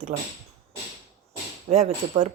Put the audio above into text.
வேக வச்ச பருப்பு.